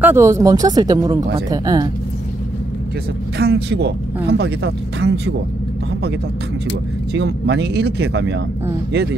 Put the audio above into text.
아까도 멈췄을 때 물은 것 같아. 예. 그래서 탕 치고 한 바퀴 또 탕 치고 또 한 바퀴 또 탕 치고. 지금 만약에 이렇게 가면 얘들이.